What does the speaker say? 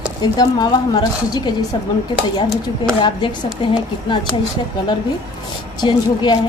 एकदम मावा हमारा सूजी के जैसा बन के तैयार हो चुके हैं। आप देख सकते हैं कितना अच्छा इसका कलर भी चेंज हो गया है।